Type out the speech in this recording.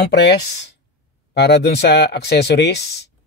Press para dun sa accessories.